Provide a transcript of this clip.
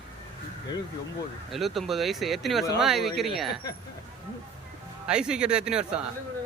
79. 79 வயசு. எத்தனை வருஷமா விற்கிறீங்க ஐஸ் விற்கிறது? எத்தனை வருஷம்?